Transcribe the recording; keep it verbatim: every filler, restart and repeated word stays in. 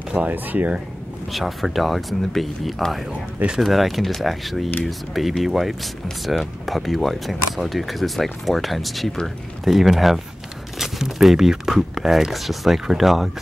Supplies here. Shop for dogs in the baby aisle. They said that I can just actually use baby wipes instead of puppy wipes. I think that's what I'll do because it's like four times cheaper. They even have baby poop bags just like for dogs.